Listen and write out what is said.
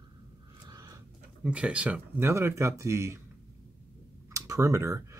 Okay, so now that I've got the perimeter,